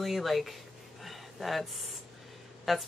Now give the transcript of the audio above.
Like, that's